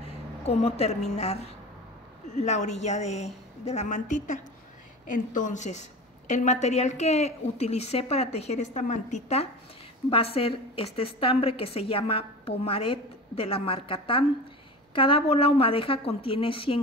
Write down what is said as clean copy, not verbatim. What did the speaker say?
Cómo terminar la orilla de la mantita. Entonces, el material que utilicé para tejer esta mantita va a ser este estambre que se llama Pomaret de la marca TAM. Cada bola o madeja contiene 100